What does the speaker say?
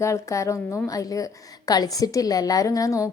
ആൾക്കാരൊന്നും അതിൽ കളിച്ചിട്ടില്ല. എല്ലാവരും ഇങ്ങനെ.